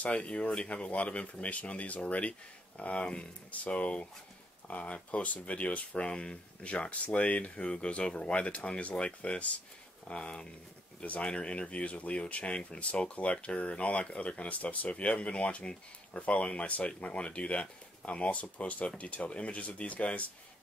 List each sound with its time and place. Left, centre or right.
0.0 s speech: left